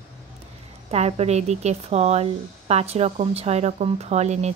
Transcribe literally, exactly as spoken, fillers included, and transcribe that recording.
তারপরে এদিকে ফল, পাঁচ রকম ছয় রকম ফল এনে।